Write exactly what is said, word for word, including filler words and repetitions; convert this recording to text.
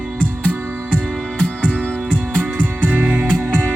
(no speech)